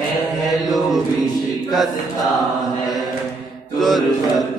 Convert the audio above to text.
पहलू भी शिकस्ता है। तुर्बत।